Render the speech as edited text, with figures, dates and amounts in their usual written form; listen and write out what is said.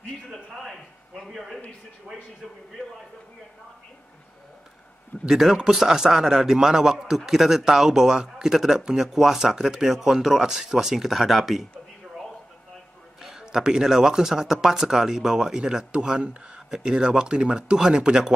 These are the times when we are in these situations that we realize that we are not in control. Di dalam keputusasaan adalah di mana waktu kita tahu bahwa kita tidak punya kuasa, kita tidak punya kontrol atas situasi yang kita hadapi. But these are also the times to remember Tapi ini adalah waktu yang sangat tepat sekali bahwa ini adalah Tuhan, ini adalah waktu di mana Tuhan yang punya kuasa.